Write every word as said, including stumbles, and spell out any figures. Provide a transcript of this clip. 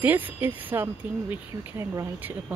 This is something which you can write about.